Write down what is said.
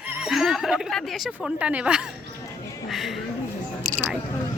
ফোনটা দিয়ে এসে ফোনটা নেবা। হাই।